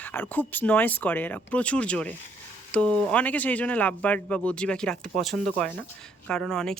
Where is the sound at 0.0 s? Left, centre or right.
Centre.